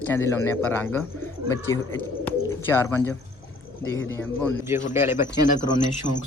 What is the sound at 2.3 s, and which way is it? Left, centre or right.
Bird, centre.